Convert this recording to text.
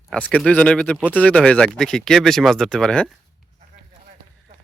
আজকে দুইজনের ভিতরে প্রতিযোগিতা হয়ে যাক, দেখি কে বেশি মাছ ধরতে পারে। হ্যাঁ।